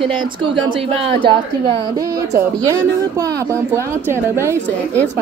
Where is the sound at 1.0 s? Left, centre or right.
Right.